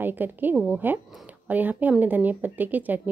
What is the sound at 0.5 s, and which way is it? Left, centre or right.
A woman's voice, centre.